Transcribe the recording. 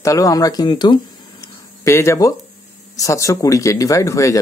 তাহলেও আমরা কিন্তু পেয়ে যাব 720কে, ডিভাইড হয়ে যাবে।